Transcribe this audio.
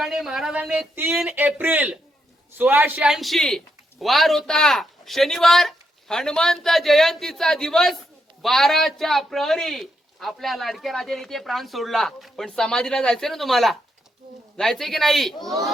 आणि महाराजांनी 3 एप्रिल 1680, वार होता शनिवार, हनुमंत जयंतीचा दिवस, 12च्या प्रहरी आपल्या लाडक्या राजाने इथे प्राण सोडला. पण समाधीला जायचंय ना तुम्हाला? जायचंय की नाही?